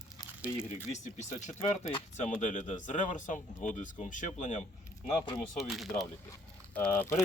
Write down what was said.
TY254, ця модель іде з реверсом, дводисковим зчепленням на примусовій гідравліки.